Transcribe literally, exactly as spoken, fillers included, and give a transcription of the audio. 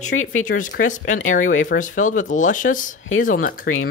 Treat features crisp and airy wafers filled with luscious hazelnut cream.